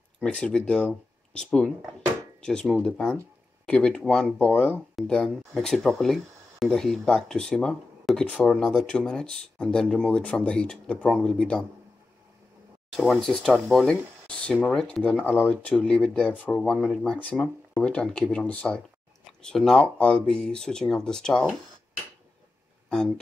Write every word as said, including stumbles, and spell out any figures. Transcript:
Mix it with the spoon. Just move the pan. Give it one boil and then mix it properly. Bring the heat back to simmer. Cook it for another two minutes and then remove it from the heat. The prawn will be done. So once you start boiling, simmer it and then allow it to leave it there for one minute maximum. Move it and keep it on the side. So now I'll be switching off the stove and